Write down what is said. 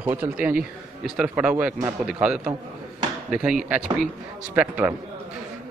हो चलते हैं जी, इस तरफ पड़ा हुआ है एक, मैं आपको दिखा देता हूँ। देखें ये HP spectrum.